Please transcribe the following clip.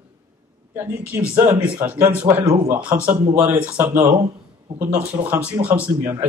يعني كاين بزاف مثقال. كانت واحد الهوه، خمسة المباريات خسرناهم وكنا خسروا 50 و500 مع.